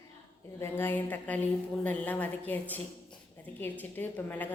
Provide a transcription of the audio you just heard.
இது வெங்காயம், தக்காளி, பூண்டெல்லாம் வதக்கியாச்சு. வதக்கி வச்சுட்டு இப்போ மிளகா.